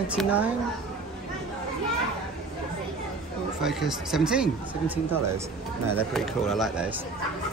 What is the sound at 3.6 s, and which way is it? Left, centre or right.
Speech, centre.